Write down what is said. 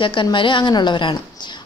രാജാക്കന്മാർ അങ്ങനെയുള്ളവരാണ്.